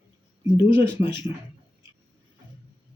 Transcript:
Дуже смачно.